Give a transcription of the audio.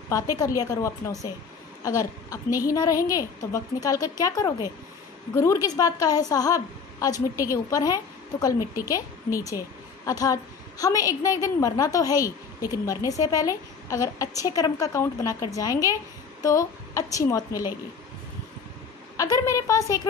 बातें कर लिया करो अपनों से। अगर अपने ही ना रहेंगे तो वक्त निकाल कर क्या करोगे? गुरूर किस बात का है साहब, आज मिट्टी के ऊपर है तो कल मिट्टी के नीचे। अर्थात हमें एक ना एक दिन मरना तो है ही, लेकिन मरने से पहले अगर अच्छे कर्म का अकाउंट बनाकर जाएंगे तो अच्छी मौत मिलेगी। अगर मेरे पास एक